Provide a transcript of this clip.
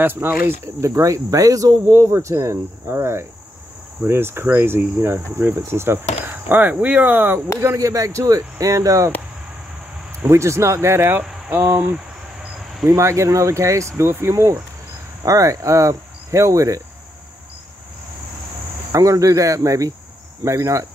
Last but not least, the great Basil Wolverton. All right. But it's crazy, you know, rivets and stuff. All right, we're gonna get back to it, and we just knocked that out. We might get another case, do a few more. All right, hell with it. I'm gonna do that, maybe, maybe not.